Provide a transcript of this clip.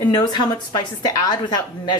and knows how much spices to add without measuring.